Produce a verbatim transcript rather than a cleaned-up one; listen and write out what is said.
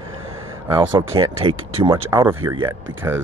I also can't take too much out of here yet because